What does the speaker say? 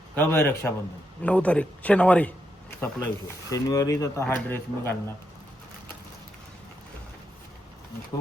कब आहे रक्षाबंधन? 9 तारीख, शनिवारी. सपला विषय. शनिवारीच आता हा ड्रेस मी घालणार. खूप.